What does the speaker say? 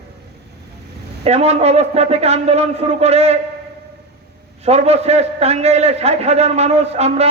এমন অবস্থা থেকে আন্দোলন শুরু করে সর্বশেষ টাঙ্গাইলে 60,000 মানুষ আমরা।